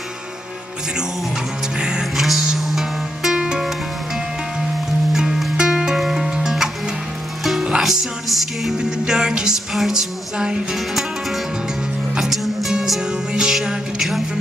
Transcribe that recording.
With an old man's soul. Well, I've sought escape in the darkest parts of life. I've done things I wish I could cut from.